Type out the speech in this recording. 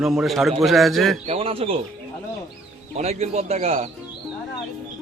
নম্বরে শাহরুখ বসে আছে। কেমন আছো গো? অনেকদিন পর দেখা।